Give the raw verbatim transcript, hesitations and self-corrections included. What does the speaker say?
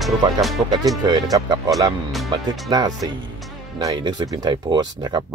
ผู้ฟังครับพบกันเช่นเคยนะครับกับคอลัมน์บันทึกหน้าสี่ในหนังสือพิมพ์ไทยโพสต์นะครับ